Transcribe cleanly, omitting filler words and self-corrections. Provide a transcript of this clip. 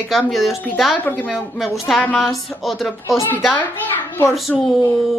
Cambio de hospital porque me gustaba más otro hospital por su.